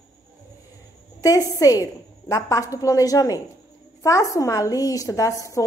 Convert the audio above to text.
Terceiro, da parte do planejamento. Faça uma lista das